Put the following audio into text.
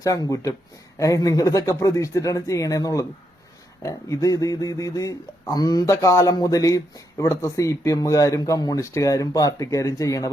ചങ്കൂറ്റം. നിങ്ങളിതൊക്കെ പ്രതീക്ഷിച്ചിട്ടാണ് ചെയ്യണേന്നുള്ളത്. ഇത് ഇത് ഇത് ഇത് ഇത് അന്ധകാലം മുതൽ ഇവിടുത്തെ CPM-കാരും കമ്മ്യൂണിസ്റ്റുകാരും പാർട്ടിക്കാരും ചെയ്യണ.